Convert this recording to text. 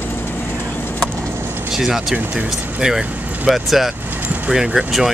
She's not too enthused. Anyway, but we're gonna join.